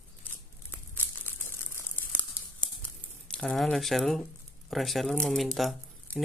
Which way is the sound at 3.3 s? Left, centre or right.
Centre.